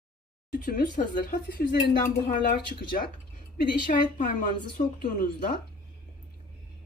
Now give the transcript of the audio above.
Sütümüz hazır. Hafif üzerinden buharlar çıkacak. Bir de işaret parmağınızı soktuğunuzda.